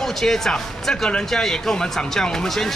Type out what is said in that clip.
皆涨，这个人家也跟我们涨价，我们先。